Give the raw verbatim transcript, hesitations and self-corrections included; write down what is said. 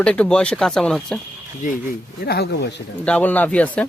ওটা একটু বয়সে কাঁচা মনে হচ্ছে। জি জি, এটা হালকা বয়স এটা। ডাবল নাভি আছে।